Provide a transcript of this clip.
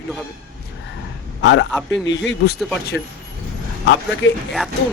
হবে। আর আপনি নিজেই বুঝতে পারছেন আপনাকে এত।